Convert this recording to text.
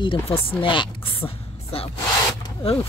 Eat them for snacks. So, oh.